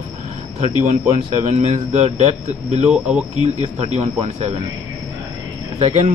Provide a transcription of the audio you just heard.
31.7, means the depth below our keel is 31.7. Second